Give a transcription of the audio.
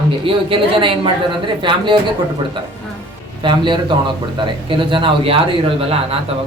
ಹಂಗೆ ಇವಾಗ ಕೆಲವು ಜನ ಏನ್ ಮಾಡ್ತಾರೆ ಅಂದ್ರೆ ಫ್ಯಾಮಿಲಿಯವ್ರಿಗೆ ಕೊಟ್ಟು ಬಿಡ್ತಾರೆ, ಫ್ಯಾಮಿಲಿಯವರು ತಗೊಂಡೋಗ್ಬಿಡ್ತಾರೆ. ಕೆಲವು ಜನ ಅವ್ರು ಯಾರು ಇರಲ್ವಲ್ಲ, ಅನಾಥವಾಗಿ.